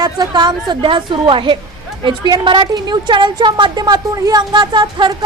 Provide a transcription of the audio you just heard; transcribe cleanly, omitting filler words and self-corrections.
काम सध्या सुरू आहे. HPN Marathi news चॅनलच्या माध्यमातून ही अंगाचा थरकाप.